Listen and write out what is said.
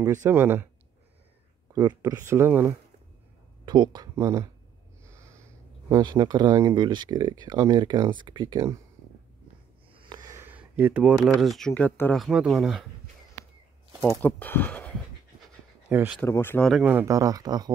Bo'lsa, mana ko'rib turibsizlar, mana to'q, mana shunaqa rangi bo'lishi kerak. Американский pekan. E'tiborlaringiz uchun katta rahmat. Mana qoqib yig'ishtirib boshladik. Mana daraxt ahvoli.